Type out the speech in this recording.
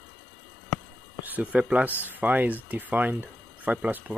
So phi plus phi is defined, phi plus